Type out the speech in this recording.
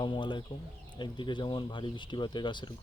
আসসালামু আলাইকুম। একদিকে যেমন ভারী বৃষ্টিপাতে গাছের।